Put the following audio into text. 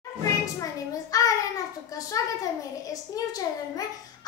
Friends, my name is Aryan. आप सबका स्वागत है मेरे इस न्यू चैनल में।